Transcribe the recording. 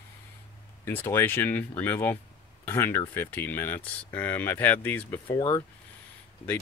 Installation, removal, under 15 minutes. I've had these before. They